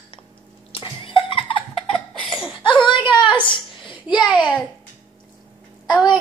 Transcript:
Oh my gosh! Yeah. Oh my